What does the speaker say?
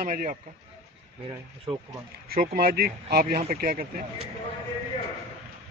नाम है जी आपका? मेरा अशोक कुमार। अशोक कुमार जी, आप यहाँ पर क्या करते हैं?